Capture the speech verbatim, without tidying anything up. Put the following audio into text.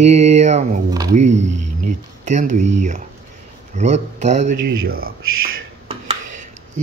É uma Wii, Nintendo Wii, ó, lotado de jogos.